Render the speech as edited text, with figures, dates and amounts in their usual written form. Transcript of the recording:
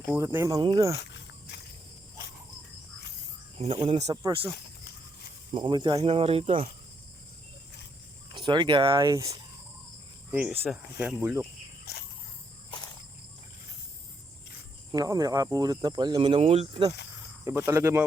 Pulot na yung mangga. May nauna na sa first, oh. Makumikain na nga rito. Sorry guys. Ayun isa, kaya bulok. Nako, may nakapulot na pala. May namulot na. Iba talaga mga